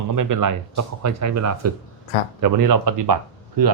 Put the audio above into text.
ก็ไม่เป็นไรก็ค่อยๆใช้เวลาฝึก ครับ แต่วันนี้เราปฏิบัติเพื่อ